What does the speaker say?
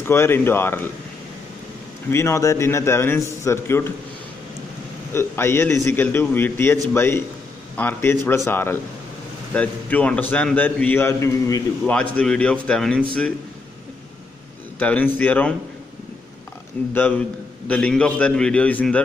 Square into RL. We know that in a Thevenin circuit, IL is equal to VTH by RTH plus RL. That to understand that, we have to watch the video of Thevenin's theorem. The link of that video is in the